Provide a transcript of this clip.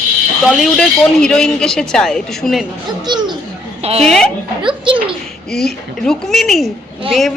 টলিউডের কোন হিরোইনকে সে চায় একটু শুনে নি। কে? রুক্মিণী দেব।